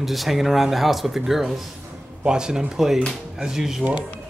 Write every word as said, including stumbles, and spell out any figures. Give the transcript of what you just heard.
I'm just hanging around the house with the girls, watching them play as usual.